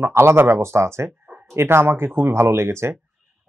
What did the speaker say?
আলাদা ব্যবস্থা আছে। এটা আমাকে খুবই ভালো লেগেছে।